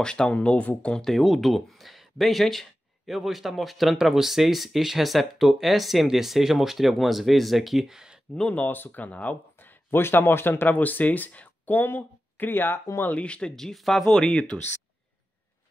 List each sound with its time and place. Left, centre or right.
0.0 s speech: centre
0.9 s speech: centre
8.5 s speech: left
13.2 s speech: left
13.6 s speech: centre
14.1 s speech: centre